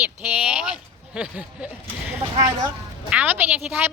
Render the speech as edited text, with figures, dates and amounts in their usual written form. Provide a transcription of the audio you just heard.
แท้ จะมาถ่ายเหรอ เอามันเป็นอย่างที่ไทย